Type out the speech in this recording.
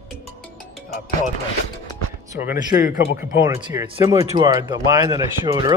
Pellet. So we're going to show you a couple components here. It's similar to the line that I showed earlier.